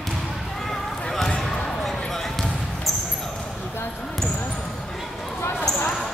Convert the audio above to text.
而家。